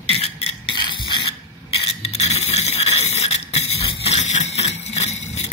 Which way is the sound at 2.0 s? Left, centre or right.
Left.